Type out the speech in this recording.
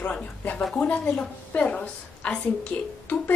Erróneo. Las vacunas de los perros hacen que tu perro